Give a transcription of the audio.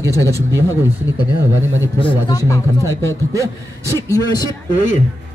저희가 준비하고 있으니까요. 많이 많이 보러 와주시면 감사할 것 같고요. 12월 15일.